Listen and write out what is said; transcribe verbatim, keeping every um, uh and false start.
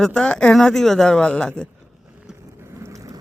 કરતાં એનાથી વધારે વાર લાગે.